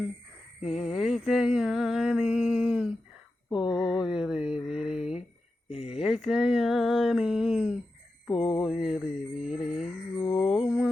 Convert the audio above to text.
ഏകയാനീ പോയതെവിടെ, ഏകയാനീ പോയതെവിടെ? ഓമ.